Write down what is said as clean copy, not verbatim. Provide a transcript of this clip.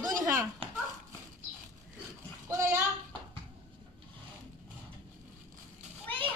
豆，你看，过来呀。